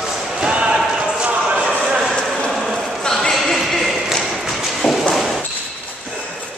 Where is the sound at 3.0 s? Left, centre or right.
Centre.